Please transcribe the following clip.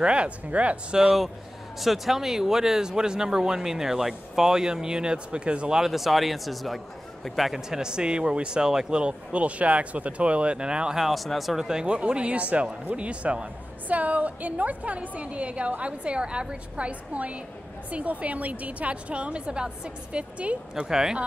Congrats, congrats. So tell me, what does number one mean there? Like volume, units, because a lot of this audience is like back in Tennessee where we sell like little shacks with a toilet and an outhouse and that sort of thing. What are you selling? What are you selling? So in North County, San Diego, I would say our average price point single family detached home is about $650. Okay.